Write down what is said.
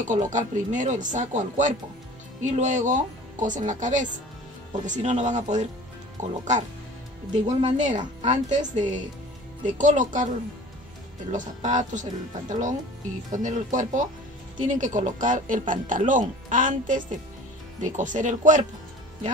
Colocar primero el saco al cuerpo y luego cosen la cabeza, porque si no, no van a poder colocar. De igual manera, antes de colocar los zapatos, el pantalón y poner el cuerpo, tienen que colocar el pantalón antes de coser el cuerpo, ¿ya?